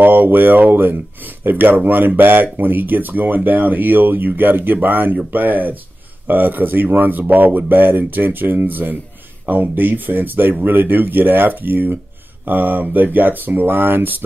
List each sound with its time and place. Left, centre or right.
0.0 s speech: right